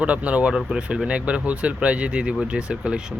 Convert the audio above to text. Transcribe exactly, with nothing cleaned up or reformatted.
আপনারা অর্ডার করে ফেলবেন। একবারে হোলসেল প্রাইজে দিয়ে দিব ড্রেসের কালেকশন।